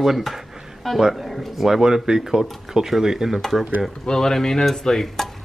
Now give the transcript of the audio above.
Why would it be culturally inappropriate? Well, what I mean is, like,